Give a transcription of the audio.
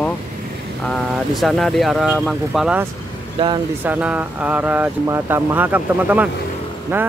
Di sana di arah Mangkupalas dan di sana arah Jembatan Mahakam teman-teman. Nah,